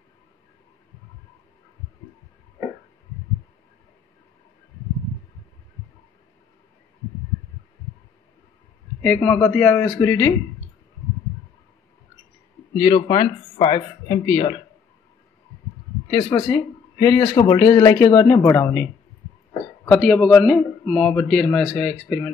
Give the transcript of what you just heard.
एकमा कति आयो यसको रिडिङ? 0.5 एम्पियर। त्यसपछि फेरि यसको भोल्टेजलाई के गर्ने? बढाउने। कति अब गर्ने? म अब 1.5 यसको एक्सपेरिमेन्ट।